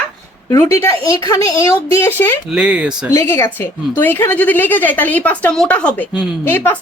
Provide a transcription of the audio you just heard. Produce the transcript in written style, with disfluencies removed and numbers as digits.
রুটিটা এখানে এই অবধি এসে লেগে গেছে। লেগে গেছে। তো এখানে যদি লেগে যায় তাহলে এই পাশটা মোটা হবে, এই পাশটা।